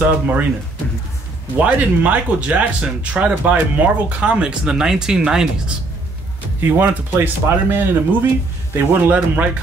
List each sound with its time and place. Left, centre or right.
0.0 s speech: right
1.6 s speech: centre
6.6 s a man's voice: right